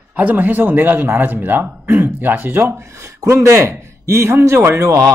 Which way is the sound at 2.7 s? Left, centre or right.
Right.